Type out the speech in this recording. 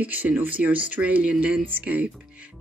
Of the Australian landscape.